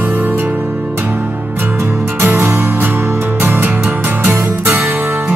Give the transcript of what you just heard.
(no speech)